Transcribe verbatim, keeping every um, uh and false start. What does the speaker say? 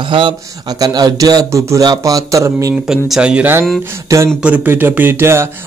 Akan ada beberapa termin pencairan dan berbeda-beda.